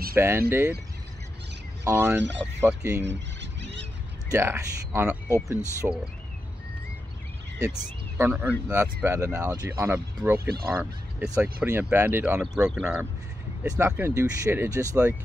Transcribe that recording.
Band-Aid on a fucking gash, on an open sore. That's a bad analogy, on a broken arm. It's like putting a Band-Aid on a broken arm. It's not going to do shit. It just like